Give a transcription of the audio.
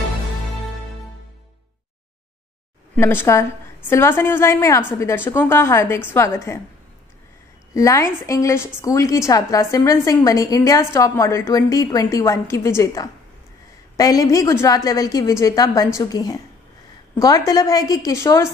नमस्कार, Silvassa news line में आप सभी दर्शकों का हार्दिक स्वागत है। Lions English school की छात्रा सिमरन सिंह बनी India top model 2021 की विजेता। पहले भी गुजरात लेवल की विजेता बन चुकी हैं। गौरतलब है कि किशोर।